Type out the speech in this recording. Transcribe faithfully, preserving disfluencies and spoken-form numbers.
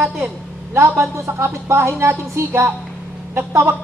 Natin laban doon sa kapitbahay nating siga, nagtawag.